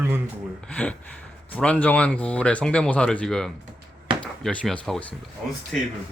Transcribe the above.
불문구울. 불안정한 구울의 성대모사를 지금 열심히 연습하고 있습니다. Unstable.